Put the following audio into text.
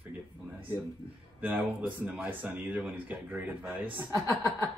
Forgetfulness. Yep. And then I won't listen to my son either when he's got great advice.